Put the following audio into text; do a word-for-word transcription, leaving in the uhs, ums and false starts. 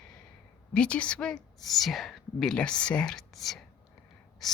Відізветься біля серця.